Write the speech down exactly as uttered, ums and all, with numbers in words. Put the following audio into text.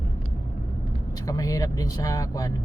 Tsaka mahirap din sa kwan.